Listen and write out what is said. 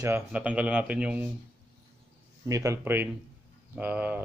Siya, natanggalan natin yung metal frame.